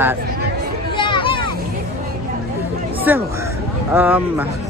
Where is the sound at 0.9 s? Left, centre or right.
Centre.